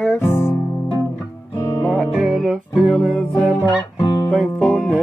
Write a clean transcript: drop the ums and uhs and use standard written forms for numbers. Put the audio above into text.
My inner feelings and my thankfulness.